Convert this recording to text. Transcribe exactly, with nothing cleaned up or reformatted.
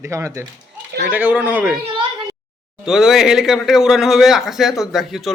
দেখে আমার হাতে। তো এটাকে উড়ানো হবে। তো এই হেলিকপ্টারটাকে উড়ানো হবে আকাশে। তো দেখি চলো।